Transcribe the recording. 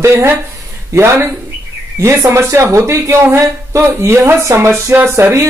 हैं। यानी ये समस्या होती क्यों है? तो यह समस्या शरीर